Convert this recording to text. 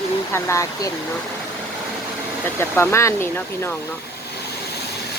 อินทลาเกนเนาะ ก็จะประมาณนี้เนาะพี่น้องเนาะ